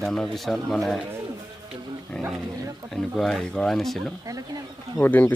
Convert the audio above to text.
দানৰ পিছত মানে এনেকুৱা হেৰি কৰাই নাছিলোঁ। বহুত দিন।